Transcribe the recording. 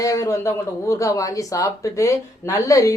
பேர் வந்து அவங்கள்ட்ட ஊறுகாய் வாங்கி சாப்பிட்டுட்டு நல்ல.